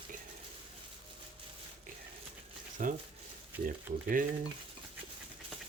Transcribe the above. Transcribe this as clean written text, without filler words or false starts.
이렇게 해서 예쁘게.